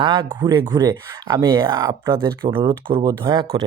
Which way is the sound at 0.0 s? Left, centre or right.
Right.